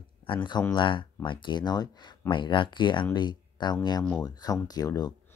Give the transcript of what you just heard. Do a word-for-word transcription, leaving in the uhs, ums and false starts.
Anh không la mà chỉ nói, mày ra kia ăn đi, tao nghe mùi không chịu được.